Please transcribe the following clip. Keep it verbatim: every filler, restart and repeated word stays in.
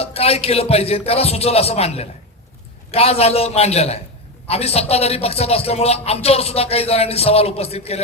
काय केलं पाहिजे त्याला सुचल असं मांडलेलं आहे. का झालं मांडलेलं आहे. आम्ही सत्ताधारी पक्षात असल्यामुळं आमच्यावर सुद्धा काही जणांनी सवाल उपस्थित केले.